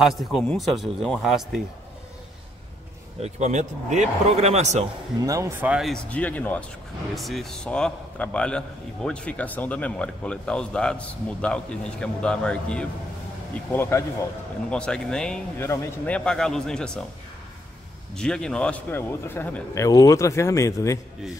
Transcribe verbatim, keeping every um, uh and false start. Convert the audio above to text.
Raster comum, senhoras e senhores, é um raster. É o equipamento de programação, não faz diagnóstico. Esse só trabalha em modificação da memória, coletar os dados, mudar o que a gente quer mudar no arquivo e colocar de volta. Ele não consegue nem, geralmente, nem apagar a luz da injeção. Diagnóstico é outra ferramenta. É outra ferramenta, né? Isso.